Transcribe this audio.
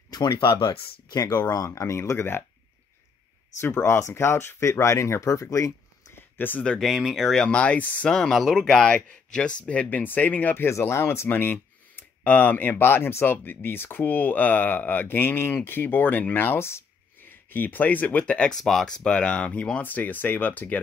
25 bucks. Can't go wrong. I mean, look at that. Super awesome couch. Fit right in here perfectly. This is their gaming area. My son, my little guy, just had been saving up his allowance money and bought himself these cool gaming keyboard and mouse. He plays it with the Xbox, but he wants to save up to get